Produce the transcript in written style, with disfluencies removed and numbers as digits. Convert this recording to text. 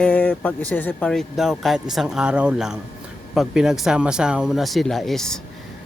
Eh, pag ise-separate daw kahit isang araw lang, pag pinagsama-sama mo na sila is